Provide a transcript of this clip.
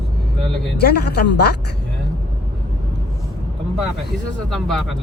Lalagay na. Diyan nakatambak? Yan. Tambakan. Isa sa tambakan.